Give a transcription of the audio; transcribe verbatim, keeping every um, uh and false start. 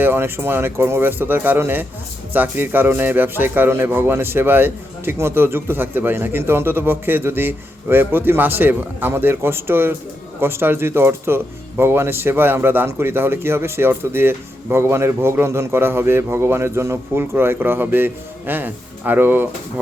অনেক সময় অনেক কর্মব্যস্ততার কারণে, চাকরির কারণে, ব্যবসায়িক কারণে ভগবানের সেবায় ঠিকমতো যুক্ত থাকতে পারি না। কিন্তু অন্ততপক্ষে যদি প্রতি মাসে আমাদের কষ্ট কষ্টার্জিত অর্থ ভগবানের সেবায় আমরা দান করি, তাহলে কী হবে? সেই অর্থ দিয়ে ভগবানের ভোগ রন্ধন করা হবে, ভগবানের জন্য ফুল ক্রয় করা হবে, হ্যাঁ, আরও।